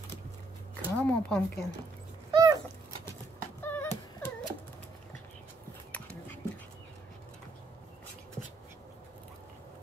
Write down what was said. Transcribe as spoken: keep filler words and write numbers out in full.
Come on, pumpkin.